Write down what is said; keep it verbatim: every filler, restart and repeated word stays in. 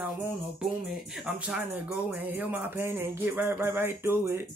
I wanna boom it. I'm trying to go and heal my pain and get right, right, right through it.